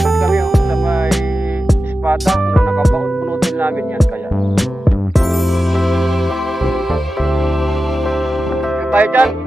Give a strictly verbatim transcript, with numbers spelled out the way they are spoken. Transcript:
Kami oh, sa may espada na nakabaon, punutin namin yan kaya. Kaya tayo dyan.